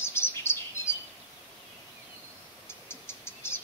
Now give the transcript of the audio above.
(no speech)